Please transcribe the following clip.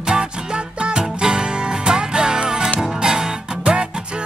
Don't you let that tear fall down. Wait till.